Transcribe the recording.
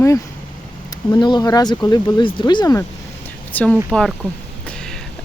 Ми минулого разу, коли були з друзями в цьому парку,